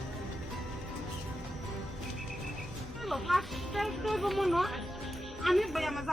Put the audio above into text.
First মনে হয় আমি ভাই আমার।